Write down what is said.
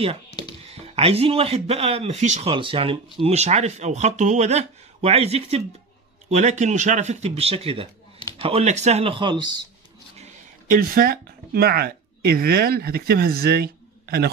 عايزين واحد بقى مفيش خالص، يعني مش عارف أو خطه هو ده وعايز يكتب ولكن مش عارف يكتب بالشكل ده. هقول لك سهلة خالص. الفاء مع الذال هتكتبها إزاي؟